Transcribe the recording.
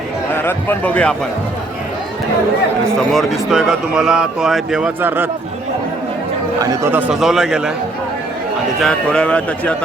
रथ पण बघूया आपण. आणि समोर दिसतोय का तुम्हाला, तो आहे देवाचा रथ आणि तो आता सजवला गेलाय आणि त्याच्या थोड्या वेळात त्याची आता.